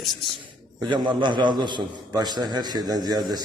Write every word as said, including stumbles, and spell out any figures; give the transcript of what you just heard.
Hocam Allah razı olsun. Başta her şeyden ziyade.